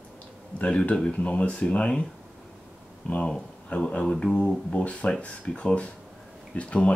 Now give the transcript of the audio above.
Diluted with normal saline. Now I will do both sides because it's too much.